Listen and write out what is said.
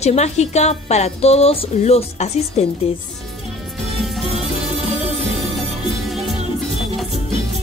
Mágica para todos los asistentes.